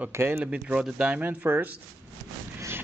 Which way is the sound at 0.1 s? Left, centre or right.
Right.